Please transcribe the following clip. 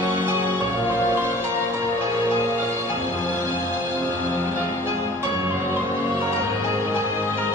(no speech)